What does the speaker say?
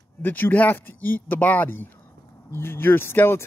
That you'd have to eat the body. Your skeleton.